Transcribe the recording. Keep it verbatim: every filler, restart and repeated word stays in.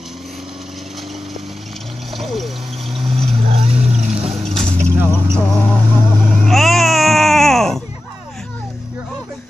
No. Oh! You're open.